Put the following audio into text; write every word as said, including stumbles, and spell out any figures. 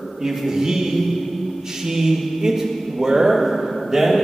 If he, she, it were, then.